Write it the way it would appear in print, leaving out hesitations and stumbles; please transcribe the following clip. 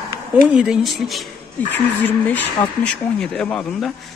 17 inçlik 225 60 17 ebadında.